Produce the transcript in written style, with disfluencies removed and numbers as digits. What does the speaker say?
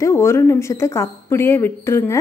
ஒரு நிமிஷத்துக்கு அப்படியே விட்டுருங்க.